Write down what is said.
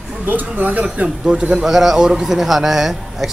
दो चिकन बना के रखते हैं हम। दो चिकन अगर और किसी ने खाना है।